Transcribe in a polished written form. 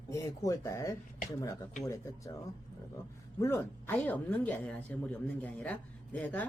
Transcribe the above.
네, 9월달 재물 아까 9월에 떴죠. 그리고 물론 아예 없는 게 아니라, 재물이 없는 게 아니라 내가